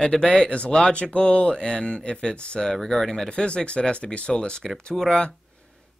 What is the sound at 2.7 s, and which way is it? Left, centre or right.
Speech, centre.